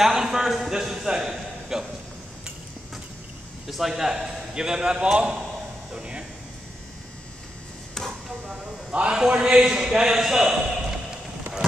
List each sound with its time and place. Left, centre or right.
0.0 s a man's voice: centre
1.3 s a sound: centre
3.6 s a man's voice: centre
8.0 s chop: centre
8.5 s a sound: centre
9.3 s a man's voice: centre